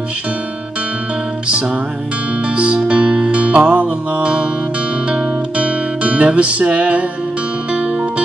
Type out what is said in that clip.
Signs all along, you never said.